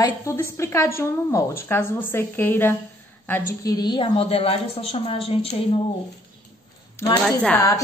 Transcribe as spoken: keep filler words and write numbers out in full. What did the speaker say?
Aí tudo explicadinho no molde. Caso você queira adquirir a modelagem, é só chamar a gente aí no, no WhatsApp.